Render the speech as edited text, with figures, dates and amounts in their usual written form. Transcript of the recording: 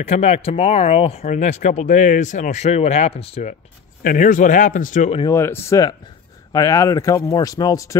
Come back tomorrow or the next couple days and I'll show you what happens to it. And here's what happens to it when you let it sit. I added a couple more smelts to